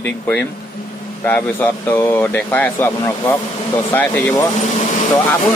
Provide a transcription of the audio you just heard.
কৰিম। তাৰপিছত তো দেখুৱাই আছোঁ আপোনালোকক, তো চাই থাকিব। তো।